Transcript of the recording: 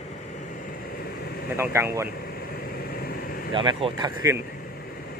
ไม่ต้องกังวล เดี๋ยวแมคโครตักขึ้น